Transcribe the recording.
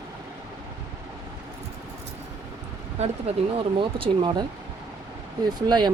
அடுத்து பார்த்திங்கன்னா ஒரு முகப்பு செயின் மாடல். இது ஃபுல்லாக.